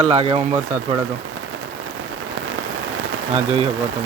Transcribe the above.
લાગે આમ વરસાદ પડે તો. હા, જોઈ શકો તમે.